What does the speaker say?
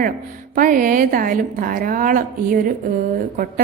പഴം ഏതായാലും ധാരാളം ഈ ഒരു കൊട്ട.